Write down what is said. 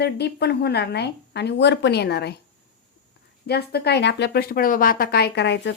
Deep पण होणार नाही आणि वर पण येणार आहे. जास्त काय नाही. आपल्या प्रश्न पडत बाबा आता काय करायचं.